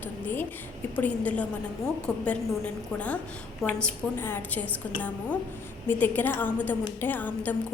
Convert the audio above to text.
ఇప్పుడు ఇందులో మనము కొబ్బరి నూనెను కూడా 1 స్పూన్ యాడ్ చేసుకుందాము. మీ దగ్గర ఆముదం ఉంటే ఆముదం.